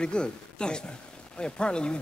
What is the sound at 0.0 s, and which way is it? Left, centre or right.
Speech, left.